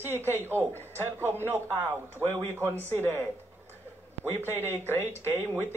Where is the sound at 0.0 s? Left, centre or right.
Right.